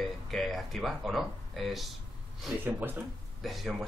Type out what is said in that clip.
Que activar o no. Es Decisión vuestra. Decisión vuestra.